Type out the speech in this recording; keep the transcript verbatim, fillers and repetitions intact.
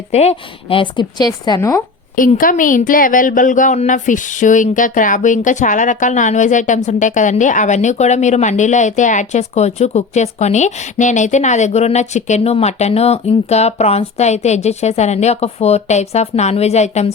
అయితే స్కిప్ చేస్తాను. ఇంకా మీ ఇంట్లో అవైలబుల్గా ఉన్న ఫిష్, ఇంకా క్రాబ్, ఇంకా చాలా రకాల non veg items ఉంటాయి కదండి, అవన్నీ కూడా మీరు మండీలో అయితే యాడ్ చేసుకోవచ్చు కుక్ చేసుకొని. నేనైతే నా దగ్గర ఉన్న చికెన్, మటన్, ఇంకా ప్రాన్స్తో అయితే అడ్జస్ట్ చేశానండి. ఒక four types of non veg items.